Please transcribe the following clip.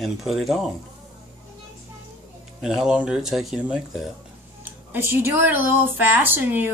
And put it on. And how long did it take you to make that? If you do it a little fast and you